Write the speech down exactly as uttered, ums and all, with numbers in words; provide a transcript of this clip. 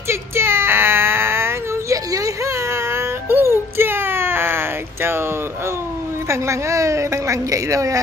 Cha cha, ngủ dậy rồi ha. U cha, trời ơi, thằng Lăng ơi, thằng Lăng dậy rồi à.